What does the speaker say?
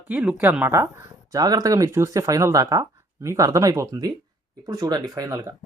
Look అనమాట. జాగ్రత్తగా మీరు చూస్తే ఫైనల్ దాకా మీకు అర్థమైపోతుంది. ఇప్పుడు చూడండి ఫైనల్గా.